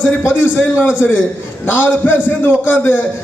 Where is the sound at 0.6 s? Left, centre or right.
Left.